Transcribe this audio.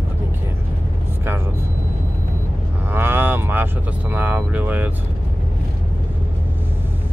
Скажут: а, машет, останавливает.